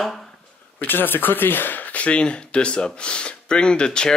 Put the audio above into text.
We just have to quickly clean this up. Bring the chair.